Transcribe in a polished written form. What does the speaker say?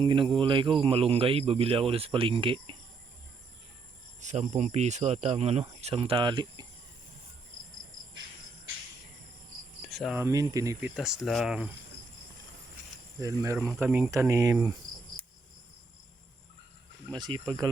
Ginugulay ko, malunggay, bibili ako sa palengke. 10 piso at ang ano, isang tali. Sa amin, pinipitas lang. Dahil meron man kaming tanim. Masipag ka.